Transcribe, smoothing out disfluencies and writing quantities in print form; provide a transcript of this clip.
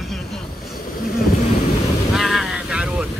Ah, garota.